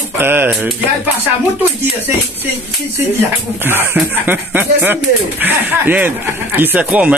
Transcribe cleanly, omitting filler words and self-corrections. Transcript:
É. E vai passar muitos dias sem dizer. Esse meu. Gente, isso é comédia.